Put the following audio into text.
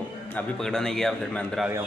अभी पकड़ा नहीं गया, फिर मैं अंदर आ गया।